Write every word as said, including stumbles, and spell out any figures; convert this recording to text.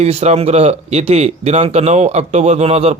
विश्रामगृह येथे दिनांक नऊ ऑक्टोबर दोन हजार.